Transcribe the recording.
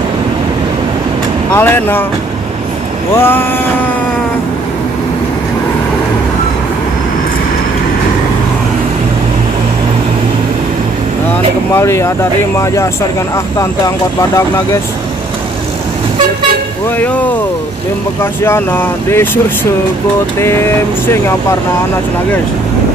Alena. Wah. Dan kembali ada Rima Jasa dengan Ahtan angkot badagna guys. Woyo, tim Bekasiana disusul ku tim Singaparna cenah guys.